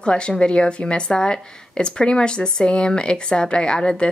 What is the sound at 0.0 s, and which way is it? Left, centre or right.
A woman's voice, left.